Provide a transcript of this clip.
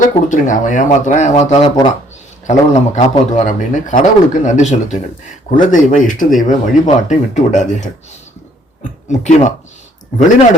கொடுத்துருங்க. அவன் ஏமாத்துறான், ஏமாத்தாத போகிறான், கடவுள் நம்ம காப்பாற்றுவார் அப்படின்னு கடவுளுக்கு நன்றி செலுத்துங்கள். குலதெய்வ இஷ்ட தெய்வ வழிபாட்டை விட்டு விடாதீர்கள். முக்கியமாக வெளிநாடு.